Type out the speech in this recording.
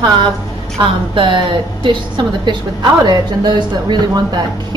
Have the fish, some of the fish without it, and those that really want that.